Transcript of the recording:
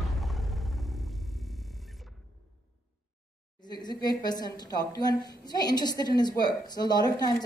He's a great person to talk to, and he's very interested in his work. So a lot of times